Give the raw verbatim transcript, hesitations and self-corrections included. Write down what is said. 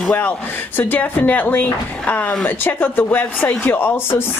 Well. So definitely um, check out the website. You'll also